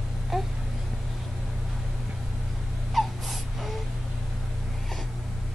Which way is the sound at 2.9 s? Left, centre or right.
Centre.